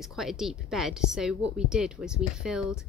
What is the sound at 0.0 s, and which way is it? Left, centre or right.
Speech, centre.